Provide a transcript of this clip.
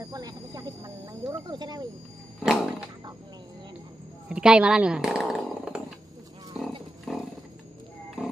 Telepon SMS habis meneng yuro tulisane kuwi. Digawe malah.